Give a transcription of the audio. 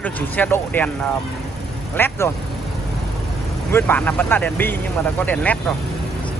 Được chủ xe độ đèn led rồi. Nguyên bản là vẫn là đèn bi nhưng mà đã có đèn led rồi.